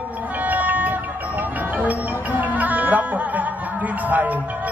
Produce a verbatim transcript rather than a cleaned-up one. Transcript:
รับบทเป็นขุนพิชัย